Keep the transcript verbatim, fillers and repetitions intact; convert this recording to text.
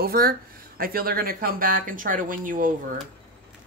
Over. I feel they're gonna come back and try to win you over.